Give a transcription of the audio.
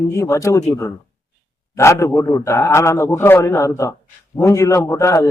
இங்கேயும் பச்சை குத்தி விட்டுறணும். டாக்டர் போட்டு விட்டா அவன் அந்த குற்றவாளின்னு அர்த்தம். மூஞ்சிலாம் போட்டா அது.